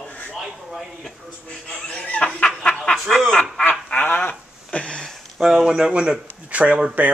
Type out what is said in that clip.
Wide variety of curse words not normally used in the house. True. Well, when the trailer